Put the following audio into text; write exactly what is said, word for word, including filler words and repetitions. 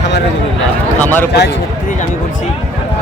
খামারের গরুগুলো। খামার উপযোগী। ছত্রিশ আমি বলছি।